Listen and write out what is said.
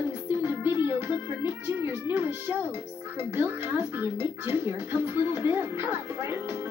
Soon to video, look for Nick Jr.'s newest shows. From Bill Cosby and Nick Jr. comes Little Bill. Hello, friend.